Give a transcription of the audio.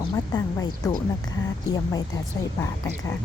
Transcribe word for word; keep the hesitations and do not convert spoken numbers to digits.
มาตั้งไว้โต๊ะนะคะ เตรียมไว้ถ้าใส่บาตรนะคะ